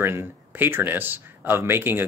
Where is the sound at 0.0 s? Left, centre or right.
Right.